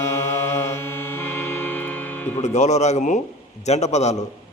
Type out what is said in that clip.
ఇప్పుడు గౌళ రాగము జంట పదాలు.